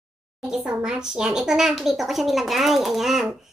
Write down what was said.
Thank you so much. Yan. Ito na. Dito ko siya nilagay. Ayan.